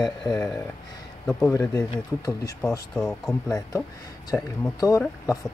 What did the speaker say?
Dopo vedrete tutto il disposto completo, c'è il motore, la